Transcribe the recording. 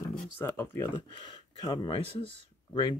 Resembles that of the other carbon racers. Green.